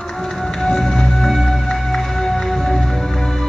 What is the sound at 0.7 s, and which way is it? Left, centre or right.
Music, centre.